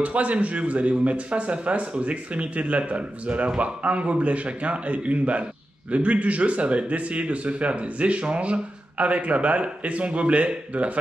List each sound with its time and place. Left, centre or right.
0.0 s speech: right